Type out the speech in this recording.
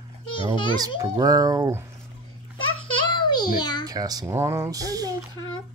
Elvis Peguero. Nick Castellanos.